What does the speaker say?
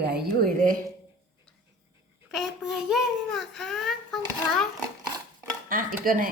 อยยุ่ยเลย เปื่อยยุ่ยเลยเหรอคะคนสวย อ่ะ อีกตัวหนึ่ง